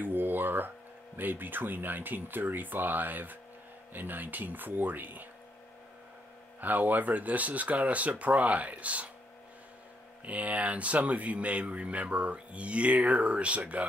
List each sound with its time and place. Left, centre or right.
0.0 s a sound: right
1.1 s speech: right
6.6 s speech: right
10.2 s speech: right